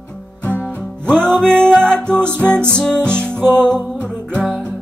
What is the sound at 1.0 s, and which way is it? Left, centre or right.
Music, centre.